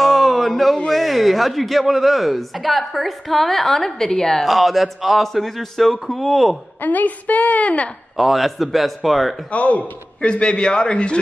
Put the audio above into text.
Oh, no way. How'd you get one of those? I got first comment on a video. Oh, that's awesome. These are so cool. And they spin. Oh, that's the best part. Oh, here's Baby Otter. He's